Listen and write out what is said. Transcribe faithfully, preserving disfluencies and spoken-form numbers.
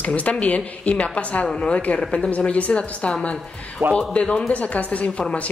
Que no están bien, y me ha pasado, ¿no? De que de repente me dicen: "Oye, ese dato estaba mal". Wow. O "¿De dónde sacaste esa información?"